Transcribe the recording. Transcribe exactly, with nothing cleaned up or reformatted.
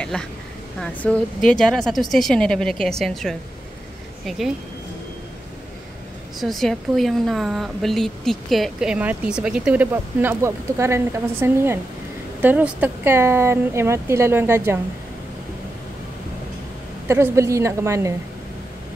Lah. Ha, so dia jarak satu stesen ni daripada K L Sentral. Okay. So siapa yang nak beli tiket ke M R T, sebab kita dah buat, nak buat pertukaran dekat Pasar Seni kan, terus tekan M R T laluan Kajang. Terus beli nak ke mana.